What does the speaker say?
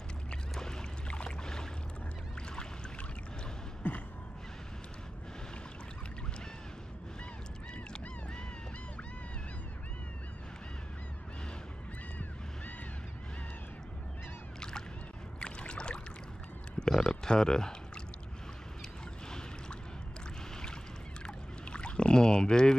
Got a petter. Come on, baby.